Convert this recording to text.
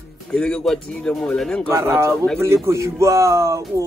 Ke be ke kwatile mola ne nka kwata, nna ke Mara bo le khoši ba.